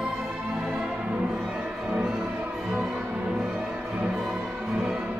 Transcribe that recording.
(no speech)